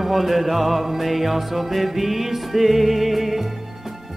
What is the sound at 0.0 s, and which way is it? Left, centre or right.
Music, centre.